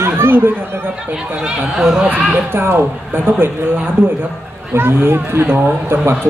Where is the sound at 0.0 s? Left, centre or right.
Right.